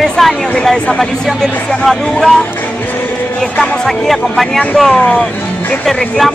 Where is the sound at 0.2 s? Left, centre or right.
Centre.